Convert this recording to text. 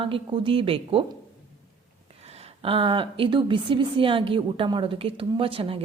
ಕುದೀಬೇಕು. ಇದು ಬಿಸಿ ಬಿಸಿಯಾಗಿ ಊಟ ಮಾಡೋದಕ್ಕೆ ತುಂಬ ಚೆನ್ನಾಗಿ.